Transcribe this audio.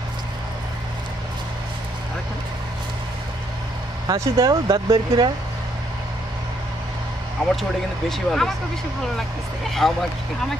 হাসি দাও, দাঁত বের করে। আমার ছবিটা কিন্তু বেশি ভালো। আমাকে বেশি ভালো লাগতেছে। আমাকে।